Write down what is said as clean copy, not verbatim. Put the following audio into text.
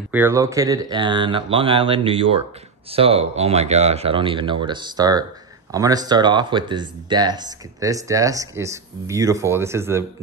We are located in Long Island, New York. So, oh my gosh, I don't even know where to start. I'm gonna start off with this desk. This desk is beautiful. This is the